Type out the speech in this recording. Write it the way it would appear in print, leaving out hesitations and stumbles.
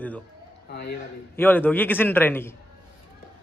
दे दो। हाँ, ये वाली। ये वाली दो। ये किसी ने ट्राई नहीं की।